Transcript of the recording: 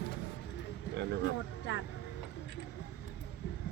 เนี่ยดูครับ โหดจัด